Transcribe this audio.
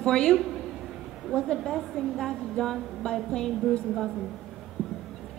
For you? What's the best thing that you've done by playing Bruce in Gotham?